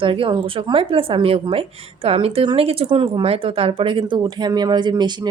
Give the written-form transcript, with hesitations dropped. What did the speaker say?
আর কি অঙ্কুশও ঘুমাই প্লাস আমিও ঘুমাই। তো আমি তো মানে কিছুক্ষণ ঘুমাই, তো তারপরে কিন্তু উঠে আমি আমার ওই যে মেশিনের।